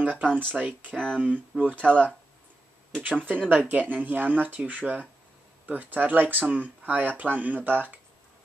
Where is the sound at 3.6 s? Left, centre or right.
Right.